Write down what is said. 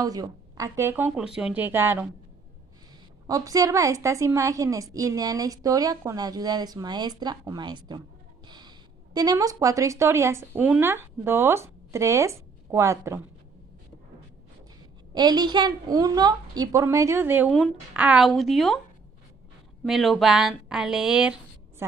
Audio. ¿A qué conclusión llegaron? Observa estas imágenes y lean la historia con la ayuda de su maestra o maestro. Tenemos cuatro historias. 1, 2, 3, 4. Elijan uno y por medio de un audio me lo van a leer.